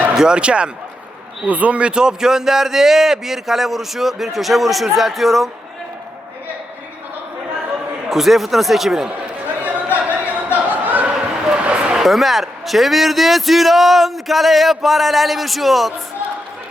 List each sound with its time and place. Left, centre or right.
0.2 s speech: right
1.5 s a man's voice: right; by 5.5 s centre
8.1 s a man's voice: centre
9.6 s a sound: right
11.1 s dog: centre
11.6 s a sound: right
12.0 s a man's voice: centre